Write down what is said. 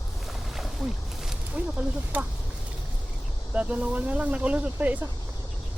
Uy, uy, nakalusot pa. Dadalawa na lang, nakalusot pa yung isa.